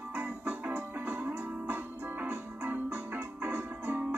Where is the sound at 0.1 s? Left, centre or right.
Right.